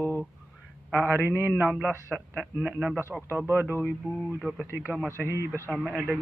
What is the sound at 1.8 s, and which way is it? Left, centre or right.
Speech, centre.